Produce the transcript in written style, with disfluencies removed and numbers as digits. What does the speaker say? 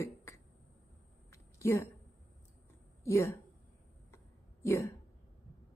Y, Y, Y.